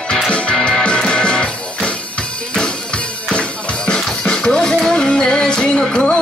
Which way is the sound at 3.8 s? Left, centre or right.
Centre.